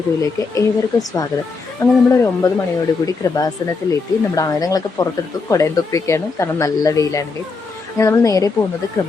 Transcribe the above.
വീഡിയോയിലേക്ക് ഏവർക്കും സ്വാഗതം. അങ്ങനെ നമ്മളൊരു 9 മണിയോടുകൂടി കൃപാസനത്തിലെത്തി. നമ്മുടെ ആയുധങ്ങളൊക്കെ പുറത്തെടുത്തു, കുടയും തൊപ്പിയൊക്കെയാണ്, കാരണം നല്ല വെയിലാണ് ഗൈസ്. അങ്ങനെ നമ്മൾ നേരെ പോകുന്നത്.